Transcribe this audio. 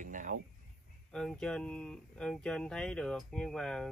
Não. Ơn trên thấy được nhưng mà.